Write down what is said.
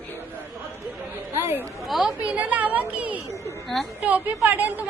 हाय. ओ, पिना लावा की. हा? टोपी पडेल. तुम्हाला.